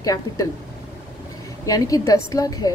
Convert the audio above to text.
Capital, यानी कि 10 लाख है।